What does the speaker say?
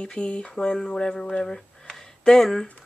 GP, win, whatever, whatever. Then